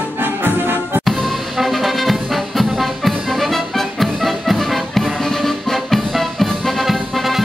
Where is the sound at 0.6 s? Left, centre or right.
Right.